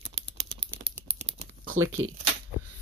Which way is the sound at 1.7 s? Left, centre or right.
Right.